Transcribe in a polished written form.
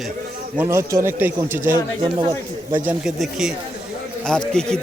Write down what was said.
মনে হচ্ছে অনেকটাই কমছে। যাই হোক, ধন্যবাদ ভাইজানকে। দেখি আর কি কি।